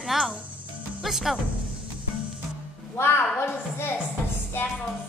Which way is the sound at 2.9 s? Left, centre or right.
Left.